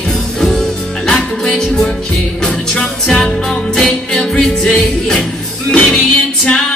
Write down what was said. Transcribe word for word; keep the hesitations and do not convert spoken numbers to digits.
I like the way you work it, I trump top all day, every day. Maybe in time.